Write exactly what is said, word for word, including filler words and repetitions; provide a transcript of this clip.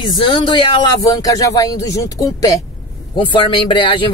Pisando e a alavanca já vai indo junto com o pé, conforme a embreagem.